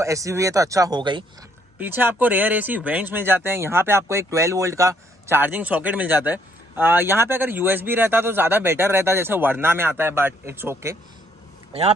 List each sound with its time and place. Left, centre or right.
0.0 s speech: right
0.9 s speech: right
1.8 s speech: right
5.4 s speech: right